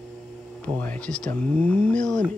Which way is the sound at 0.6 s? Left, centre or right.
Centre.